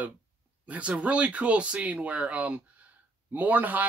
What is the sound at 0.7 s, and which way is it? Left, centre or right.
Speech, centre.